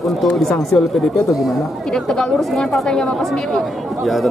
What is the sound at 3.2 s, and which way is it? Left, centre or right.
Speech, centre.